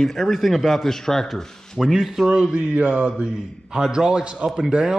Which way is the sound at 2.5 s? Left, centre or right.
Right.